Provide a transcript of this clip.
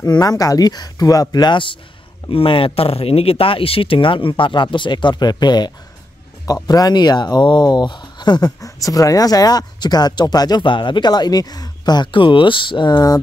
6 kali 12 meter. Ini kita isi dengan 400 ekor bebek. Kok berani ya? Oh, sebenarnya saya juga coba-coba, tapi kalau ini bagus.